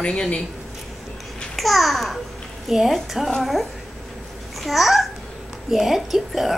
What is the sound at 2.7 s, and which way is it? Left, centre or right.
A woman's voice, centre.